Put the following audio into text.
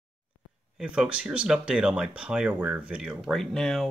Hey folks, here's an update on my PiAware video. Right now,